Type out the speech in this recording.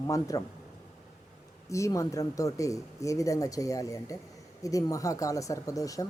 మంత్రం. ఈ మంత్రంతో ఏ విధంగా చేయాలి అంటే, ఇది మహాకాల సర్పదోషం.